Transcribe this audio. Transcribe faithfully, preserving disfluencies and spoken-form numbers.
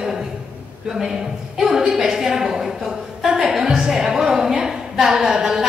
Più o meno, e uno di questi era Boito, tant'è che una sera a Bologna dal, dal